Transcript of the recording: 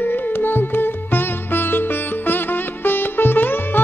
මග.